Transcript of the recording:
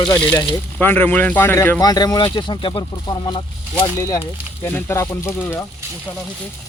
झालेले आहे. पांढऱ्या मुळ्यांची संख्या. पांढऱ्या मुळांची संख्या भरपूर प्रमाणात वाढलेली आहे. त्यानंतर आपण बघूया उसाला होते.